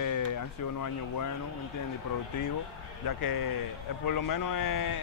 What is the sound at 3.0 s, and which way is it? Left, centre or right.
A man's voice, left.